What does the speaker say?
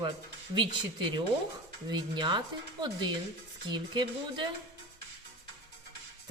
Від 4 відняти 1. Скільки буде?